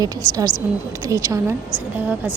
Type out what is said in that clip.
Little Stars 143 channel. సరదాగా.